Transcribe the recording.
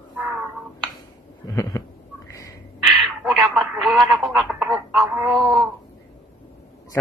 Udah 4 bulan aku nggak ketemu kamu.